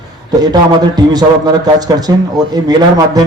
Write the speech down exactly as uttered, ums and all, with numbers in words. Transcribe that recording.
তো এটা আমাদের টিম হিসাবে আপনারা কাজ করছেন ও এই মেলার মাধ্যমে।